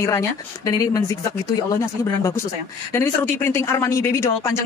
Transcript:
Miranya. Dan ini menzigzag gitu, ya Allah, ini aslinya beneran bagus loh sayang. Dan ini seruti printing Armani Baby Doll, panjang.